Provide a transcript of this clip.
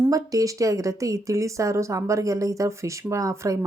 ತುಂಬ ಟೇಸ್ಟಿಯಾಗಿರುತ್ತೆ ಈ ತಿಳಿಸಾರು ಸಾಂಬಾರಿಗೆಲ್ಲ ಈ ಥರ ಫಿಶ್ ಫ್ರೈ.